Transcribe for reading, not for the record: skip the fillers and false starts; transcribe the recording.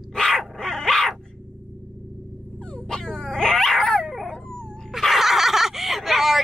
They're